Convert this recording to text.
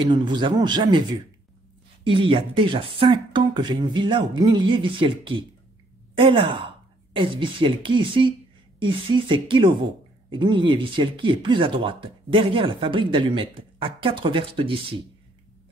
Et nous ne vous avons jamais vu. Il y a déjà 5 ans que j'ai une villa au Gnilier Visielki. Hélas! Est-ce Visielki ici? Ici, c'est Kilovo. Gnilier Visielki est plus à droite, derrière la fabrique d'allumettes, à 4 verstes d'ici.